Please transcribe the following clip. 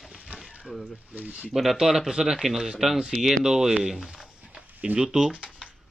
Bueno, a todas las personas que nos están siguiendo en YouTube.